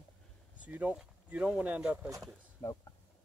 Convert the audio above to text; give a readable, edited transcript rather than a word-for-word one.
So you don't want to end up like this. Nope.